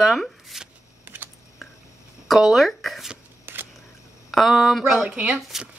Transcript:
Golurk. Relicanth.